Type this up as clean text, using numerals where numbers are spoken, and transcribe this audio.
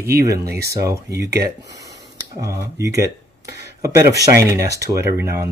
Evenly, so you get a bit of shininess to it every now and